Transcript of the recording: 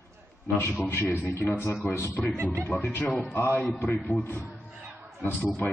Naše komšije iz Nikinaca koje su prvi put u Platičevu, a i prvi put nastupaju.